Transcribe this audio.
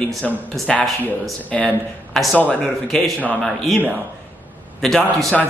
Some pistachios, and I saw that notification on my email. The DocuSign.